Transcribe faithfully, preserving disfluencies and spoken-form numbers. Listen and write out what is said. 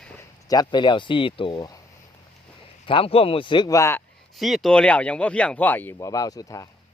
จัดไปแล้วสี่ตัว ถามความรู้สึกว่าสี่ตัวแล้วยังบ่เพียงพออีกบ่บ่าวสุธา?